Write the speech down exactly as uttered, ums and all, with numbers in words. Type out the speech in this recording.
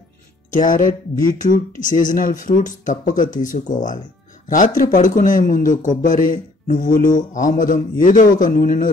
Carrot, beetroot, seasonal fruits తప్పక తీసుకోవాలి. రాత్రి పడుకునే ముందు కొబ్బరి, నువ్వులు, ఆముదం ఏదో ఒక నూనెను.